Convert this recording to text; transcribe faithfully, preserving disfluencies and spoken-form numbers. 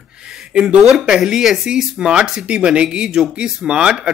इंदौर पहली ऐसी smart city बनेगी जो कि स्मार्ट।